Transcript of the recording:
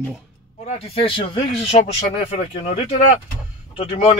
Αφορά τη θέση οδήγησης, όπως ανέφερα και νωρίτερα, το τιμόνι.